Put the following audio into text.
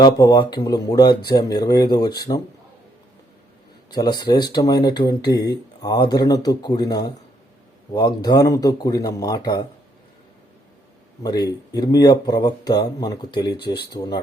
విలాప వాక్యములు 3వ అధ్యాయం 25వ వచనం చాలా శ్రేష్టమైనటువంటి ఆదరణతో కూడిన వాగ్దానంతో కూడిన మాట మరి యిర్మీయా ప్రవక్త మనకు తెలియజేస్తూ ఉన్నాడు.